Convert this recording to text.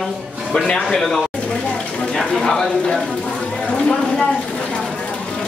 બંને આંખે લગાવો. ત્યાંથી આ બાજુ.